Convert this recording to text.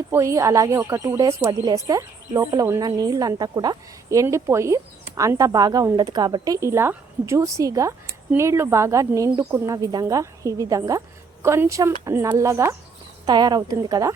పోయి అలాగే ఒక 2 డేస్ వదిలేస్తే లోపల ఉన్న నీళ్ళంతా కూడా ఎండిపోయి అంత బాగా ఉండదు. కాబట్టి ఇలా జ్యూసీగా నీళ్లు బాగా నిండుకున్న విధంగా ఈ విధంగా కొంచెం నల్లగా తయారవుతుంది కదా.